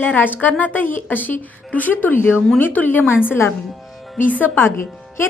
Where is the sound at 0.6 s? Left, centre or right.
Left.